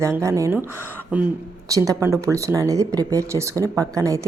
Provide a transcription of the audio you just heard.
విధంగా నేను చింతపండు పులుసును అనేది ప్రిపేర్ చేసుకుని పక్కనైతే.